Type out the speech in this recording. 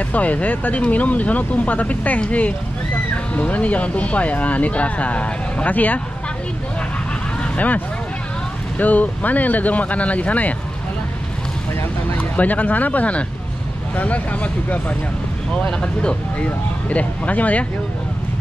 Eto ya, saya tadi minum di sana tumpah tapi teh sih. Mudah-mudahan ini jangan tumpah ya. Nah, ini kerasa. Makasih ya. Mas. Tuh, mana yang dagang makanan lagi sana ya? Sana. Banyak sana ya. Banyakan sana apa sana? Sana sama juga banyak. Oh, enakan situ? Iya. Oke deh, makasih Mas ya. Yuk.